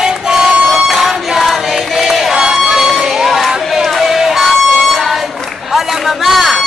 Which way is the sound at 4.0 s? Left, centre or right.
Centre.